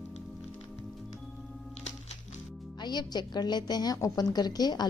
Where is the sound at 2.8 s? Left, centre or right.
Left.